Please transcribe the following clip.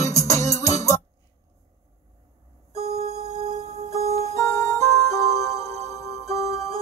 It's filled with.